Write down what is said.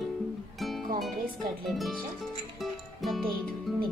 ಕಾಂಗ್ರೆಸ್ ಕಡಲೆ ಬೀಜ ಮತ್ತು ಇದು.